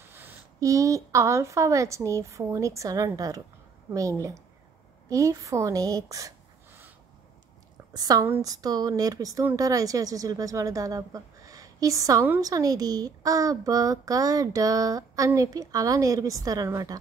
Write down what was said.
ఈ ఆల్ఫాబెట్స్ని ఫోనిక్స్ అని అంటారు మెయిన్లీ. ఈ ఫోనిక్స్ సౌండ్స్తో నేర్పిస్తూ ఉంటారు ఐసిఎస్ఈ సిలబస్ వాళ్ళు దాదాపుగా. ఈ సౌండ్స్ అనేది అ, బ, క, డ అని చెప్పి అలా నేర్పిస్తారనమాట.